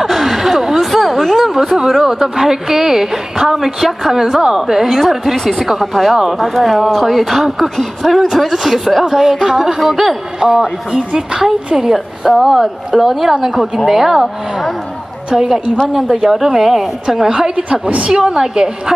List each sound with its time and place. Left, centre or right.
0.0 s a woman's voice: centre
15.3 s a woman's voice: centre
17.6 s a woman's voice: right